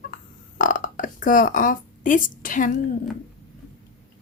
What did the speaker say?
Girl of Distance.